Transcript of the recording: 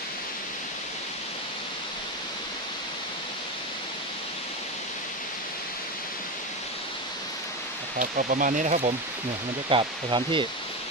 ครับก็ประมาณนี้นะครับผมเนี่ยบรรยากาศสถานที่